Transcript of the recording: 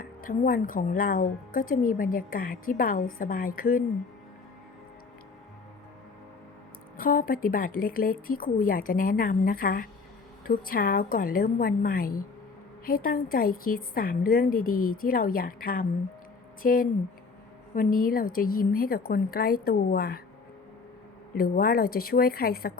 ทั้งวันของเราก็จะมีบรรยากาศที่เบาสบายขึ้น ข้อปฏิบัติเล็กๆ ที่ครูอยากจะแนะนำนะคะ ทุกเช้าก่อนเริ่มวันใหม่ ให้ตั้งใจคิด 3 เรื่องดีๆ ที่เราอยากทำ เช่น วันนี้เราจะยิ้มให้กับคนใกล้ตัว หรือว่าเราจะช่วยใครสัก